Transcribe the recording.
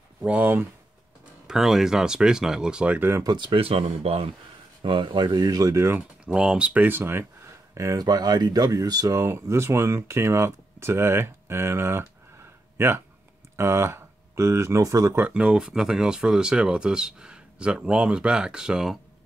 Rom, apparently he's not a Space Knight, looks like. They didn't put Space Knight on the bottom like they usually do. Rom Space Knight. And it's by IDW, so this one came out today, and yeah, there's nothing else further to say about this. Is that Rom is back, so.